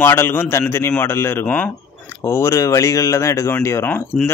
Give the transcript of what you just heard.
மாடலுக்கும் தனித்தனி மாடலில் இருக்கும். ஒவ்வொரு வழிகளில் தான் எடுக்க வேண்டி வரும். இந்த.